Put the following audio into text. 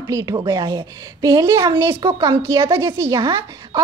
Complete हो गया है। पहले हमने इसको कम किया था, जैसे यहाँ।